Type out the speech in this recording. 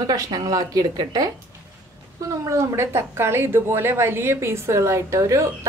കഷ്ണങ്ങളാക്കി എടുക്കട്ടെ. അപ്പോൾ നമ്മൾ നമ്മുടെ തക്കാളി ഇതുപോലെ വലിയ പീസുകളായിട്ട്, ഒരു